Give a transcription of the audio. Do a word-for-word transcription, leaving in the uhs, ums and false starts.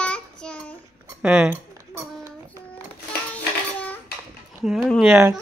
네.